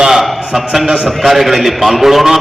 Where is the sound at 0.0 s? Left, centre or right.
Centre.